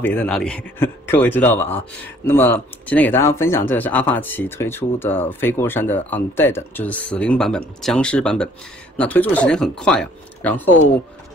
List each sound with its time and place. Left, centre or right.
0.0 s speech: centre